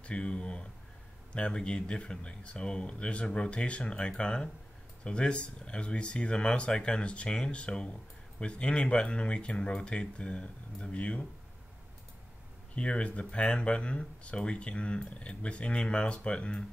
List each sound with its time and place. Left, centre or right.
0.0 s speech: left
12.7 s speech: left